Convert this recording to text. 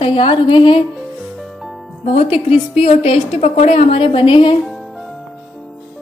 तैयार हुए हैं। बहुत ही क्रिस्पी और टेस्टी पकौड़े हमारे बने हैं।